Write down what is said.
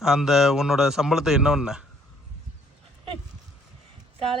அந்த உன்னோட சம்பளத்தை என்ன பண்ண?